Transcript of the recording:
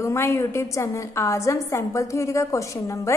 To my YouTube channel. आज हम sample theory का क्वेश्चन नंबर